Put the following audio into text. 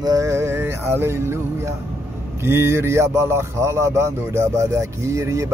Halleluja. Kiria balachala bando da bada kiri.